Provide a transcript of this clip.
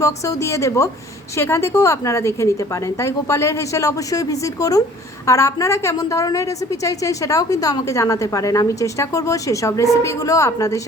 বক্সেও দিয়ে দেবো, সেখান থেকেও আপনারা দেখে নিতে পারেন। তাই গোপালের হেসেল অবশ্যই ভিজিট করুন। আর আপনারা কেমন ধরনের রেসিপি চাইছেন সেটাও কিন্তু আমাকে জানাতে পারেন, আমি চেষ্টা করব সেসব রেসিপিগুলো আপনাদের।